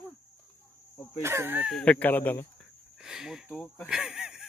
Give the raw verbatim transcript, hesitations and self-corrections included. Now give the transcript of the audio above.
O peixe A cara dela. Mutuca.